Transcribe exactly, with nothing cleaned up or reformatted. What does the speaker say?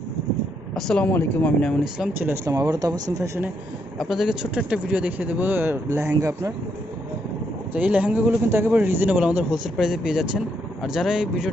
আসসালামু আলাইকুম, আমি নাইমুন ইসলাম, চলে আসলাম আবারও তাবাসসুম ফ্যাশনে। আপনাদেরকে ছোট্ট একটা ভিডিও দেখিয়ে দেবো লেহেঙ্গা আপনার। তো এই লেহেঙ্গাগুলো কিন্তু একেবারে রিজনেবল, আমাদের হোলসেল প্রাইসে পেয়ে যাচ্ছেন। আর যারা এই ভিডিও